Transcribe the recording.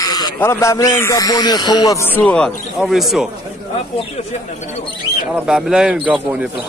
4 ملايين قابوني خوه في السوق، أو يسوق 4 ملايين قابوني في.